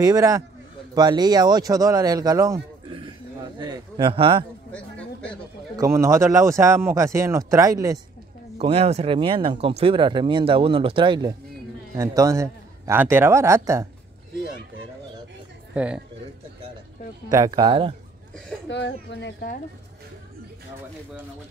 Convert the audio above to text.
Fibra valía $8 el galón. Ajá. Como nosotros la usábamos así en los trailers, con eso se remiendan, con fibra remienda uno los trailers. Entonces, antes era barata. Sí, antes era barata. Sí. Pero está cara. Está cara. Todo se pone caro.